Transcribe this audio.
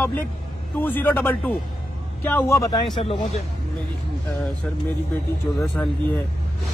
/2022। क्या हुआ बताएं सर लोगों से। सर मेरी बेटी 14 साल की है।